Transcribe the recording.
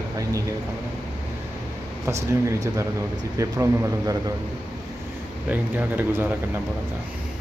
रखा ही नहीं गया कमरा। पसलियों के नीचे दर्द हो रही थी, फेफड़ों में मतलब दर्द हो रही थी, लेकिन क्या करें, गुजारा करना पड़ा था।